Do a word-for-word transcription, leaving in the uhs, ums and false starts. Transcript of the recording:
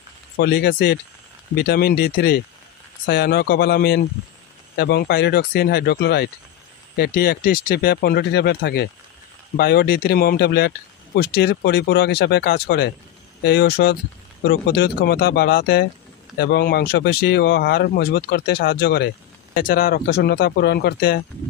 Folic acid, vitamin D three, cyanocobalamin এবং pyridoxine hydrochloride. এটি একটি স্ট্রিপে পনেরোটি ট্যাবলেট থাকে। Bio D three মম ট্যাবলেট পুষ্টির পরিপূরক হিসাবে কাজ করে। এই ঔষধ রোগ প্রতিরোধ ক্ষমতা বাড়াতে এবং মাংসপেশি ও হাড় মজবুত করতে সাহায্য করে। এছাড়া রক্তশূন্যতা পূরণ করতে।